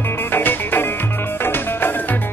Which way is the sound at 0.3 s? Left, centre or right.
Left.